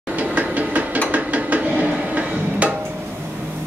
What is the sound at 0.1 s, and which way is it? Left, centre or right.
Mechanisms, right.